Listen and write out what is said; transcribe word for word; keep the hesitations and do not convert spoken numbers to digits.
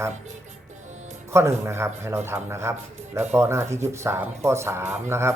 ข้อหนึ่งนะครับให้เราทำนะครับ แล้วก็หน้าที่ ยี่สิบสาม ข้อ สาม นะครับ